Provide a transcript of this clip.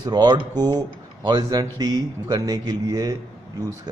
Rod को horizontally करने के लिए यूज़।